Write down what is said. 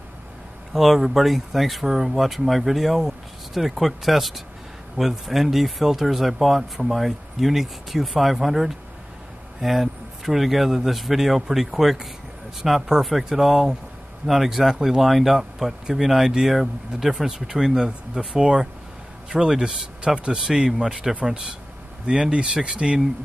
Hello everybody, thanks for watching my video. Just did a quick test with ND filters I bought for my Yuneec Q500 and threw together this video pretty quick. It's not perfect at all, not exactly lined up, but give you an idea of the difference between the four. It's really just tough to see much difference. The ND16